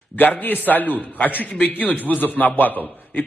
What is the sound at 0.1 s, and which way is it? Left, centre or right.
A man's voice, left.